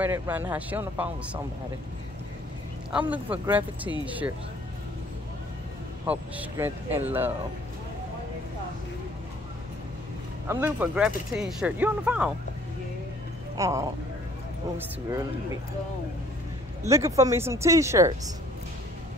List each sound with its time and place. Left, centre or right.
0.0 s speech: centre
2.9 s speech: centre
6.0 s speech: centre
10.5 s speech: centre
13.6 s speech: centre
16.8 s speech: centre